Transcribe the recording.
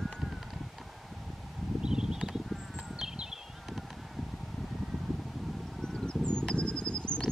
(no speech)